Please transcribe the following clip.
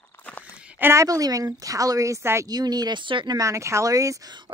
And I believe in calories, that you need a certain amount of calories.